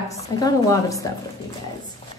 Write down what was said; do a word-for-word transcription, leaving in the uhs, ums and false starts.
I got a lot of stuff with me, guys.